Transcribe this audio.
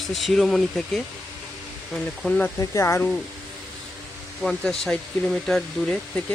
শিরোমণি থেকে, মানে খুলনা থেকে আরও 50-60 কিলোমিটার দূরে থেকে।